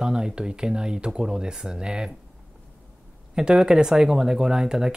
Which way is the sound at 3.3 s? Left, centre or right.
Centre.